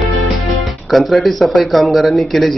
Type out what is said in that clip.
कंत्राटी सफाई कामगारांनी केले.